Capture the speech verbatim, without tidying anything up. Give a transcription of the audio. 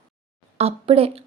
అప్పుడే.